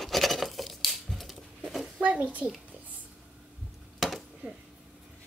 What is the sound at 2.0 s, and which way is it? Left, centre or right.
Speech, right.